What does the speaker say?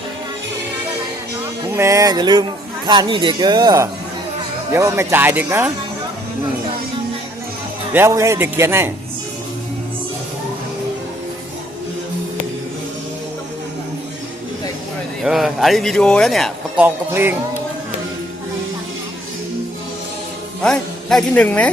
คุณแม่อย่าลืมค่าหนี้เด็กเด้อ เดี๋ยวไม่จ่ายเด็กนะ เดี๋ยวผมให้เด็กเขียนให้ อันนี้วิดีโอแล้วเนี่ย ประกอบกับเพลง เฮ้ย ได้ที่ 1 ไหม